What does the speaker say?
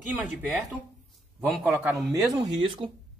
Pouquinho mais de perto, vamos colocar no mesmo risco.